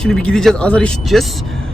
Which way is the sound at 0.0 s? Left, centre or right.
Centre.